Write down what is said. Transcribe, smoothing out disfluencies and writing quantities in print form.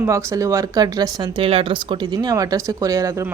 ಬಾಕ್ಸಲ್ಲಿ work address ಅಂತೇಳಿ address ಕೊಟ್ಟಿದ್ದೀನಿ. ಆ ಅಡ್ರೆಸ್ಸಿಗೆ ಕೊರಿಯರ್ ಆದರೂ.